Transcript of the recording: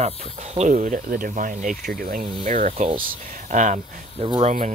Not preclude the divine nature doing miracles. The Roman